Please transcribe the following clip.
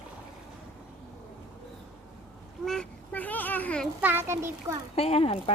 มาให้อาหารปลากันดีกว่า ให้อาหารปลา